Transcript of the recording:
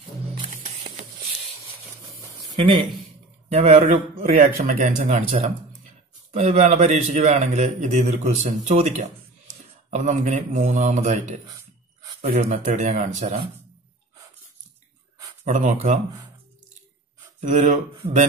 ഇനി ഞാൻ വേറൊരു റിയാക്ഷൻ മെക്കാനിസം കാണിച്ചു തരാം. വേണ പരീക്ഷയ്ക്ക് വേണമെങ്കിൽ ഇതിൽ നിന്നൊരു ക്വസ്റ്റ്യൻ ചോദിക്കാം. അപ്പം നമുക്കിനി മൂന്നാമതായിട്ട് ഒരു മെത്തേഡ് ഞാൻ കാണിച്ചു തരാം. ഇവിടെ നോക്കാം, ഇതൊരു.